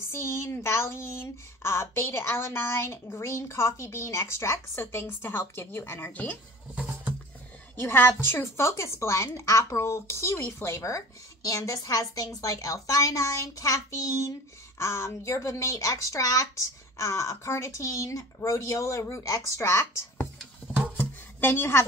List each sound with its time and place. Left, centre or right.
0.1 s a woman's voice: left
6.7 s music: centre
7.8 s a woman's voice: left
21.0 s a sound: left